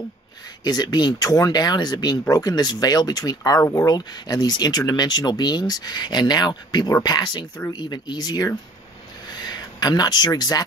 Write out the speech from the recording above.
Is it being torn down? Is it being broken, this veil between our world and these interdimensional beings? And now people are passing through even easier? I'm not sure exactly.